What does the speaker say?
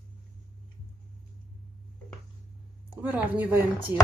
Выравниваем тесто.